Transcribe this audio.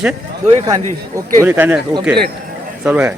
दोही खांदी ओके. दोन्ही काय नाही, ओके. Complete. सर्व आहे.